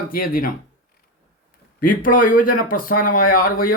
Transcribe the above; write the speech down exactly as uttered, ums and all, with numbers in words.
നടത്തിയ ദിനം. വിപ്ലവ യുവജന പ്രസ്ഥാനമായ ആർ വൈ.